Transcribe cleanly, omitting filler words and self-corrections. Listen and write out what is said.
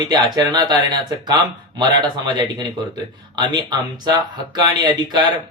ते आचरणात आणण्याचं काम मराठा समाज या ठिकाणी करतोय. आम्ही आमचा हक्क आणि अधिकार.